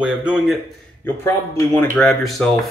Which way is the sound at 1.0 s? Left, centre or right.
Centre.